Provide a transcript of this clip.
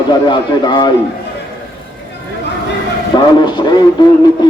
বাজারে আসে নাই। তাহলে সেই দুর্নীতি।